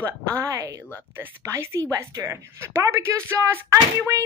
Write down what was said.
But I love the spicy Western barbecue sauce, onion rings.